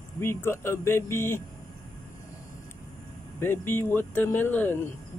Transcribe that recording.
We got a baby watermelon.